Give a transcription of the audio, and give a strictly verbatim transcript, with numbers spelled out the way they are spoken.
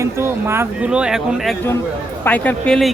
কিন্তু মাছগুলো এখন একজন পাইকার পেলেই।